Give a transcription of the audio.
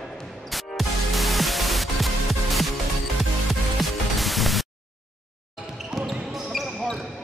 Come at him harder.